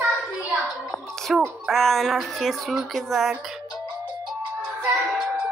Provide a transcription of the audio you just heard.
Zu, hast hier zugesagt.